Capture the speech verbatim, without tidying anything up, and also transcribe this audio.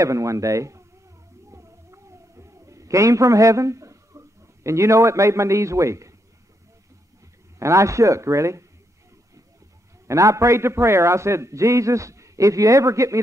Heaven one day. Came from heaven, and you know it made my knees weak. And I shook, really. And I prayed the prayer. I said, Jesus, if you ever get me